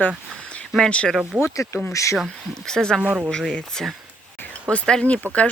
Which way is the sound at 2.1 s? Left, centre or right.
Centre.